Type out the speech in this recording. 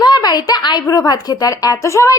বাড়িতে আইবুড়ো ভাত খেতে। আর এত সবাই।